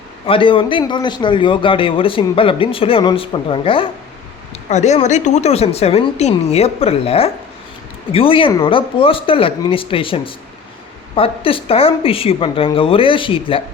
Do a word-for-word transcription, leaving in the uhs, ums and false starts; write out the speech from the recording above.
அது வந்து இன்டர்நேஷ்னல் யோகா டே ஒரு சிம்பல் அப்படின்னு சொல்லி அனௌன்ஸ் பண்ணுறாங்க. அதே மாதிரி two thousand seventeen ஏப்ரலில் யூஎன்னோட போஸ்டல் அட்மினிஸ்ட்ரேஷன்ஸ் பத்து ஸ்டாம்ப் இஷ்யூ பண்ணுறாங்க ஒரே ஷீட்டில்.